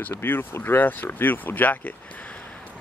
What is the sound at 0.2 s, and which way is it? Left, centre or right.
Speech, left.